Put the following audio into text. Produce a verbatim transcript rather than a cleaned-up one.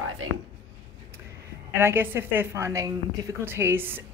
Thriving. And I guess if they're finding difficulties